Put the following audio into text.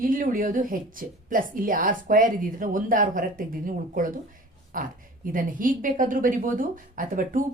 ಇಲ್ಲಿ ಉಳಿಯೋದು H plus ಇಲ್ಲಿ ಆರ್ ಸ್ಕ್ವಯರ್ ಇದ್ದಿದ್ರೆ ಒಂದು ಆರ್ ಹೊರಗೆ ತೆಗೆದಿದ್ದೀನಿ, ಉಳ್ಕೊಳ್ಳೋದು ಆರ್. ಇದನ್ನು ಹೀಗೆ ಬೇಕಾದರೂ ಬರಿಬೋದು ಅಥವಾ ಟೂ.